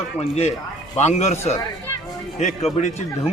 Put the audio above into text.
म्हणजे बांगर सर हे कबड्डीची धम.